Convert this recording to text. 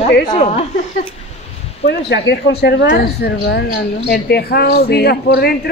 Eso. Bueno, si la quieres conservar, Conservarla, ¿no? El tejado, vigas por dentro.